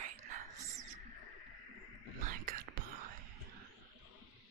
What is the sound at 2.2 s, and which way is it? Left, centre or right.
Whispering, right.